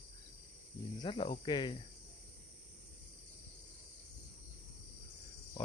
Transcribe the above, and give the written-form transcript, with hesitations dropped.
Nhìn rất là ok.